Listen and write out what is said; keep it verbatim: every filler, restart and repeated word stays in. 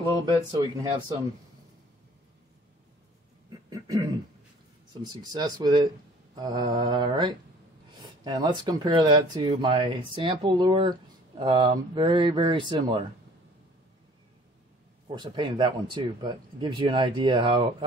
A little bit so we can have some some success with it. All right, and let's compare that to my sample lure. Um, very, very similar. Of course, I painted that one too, but it gives you an idea how,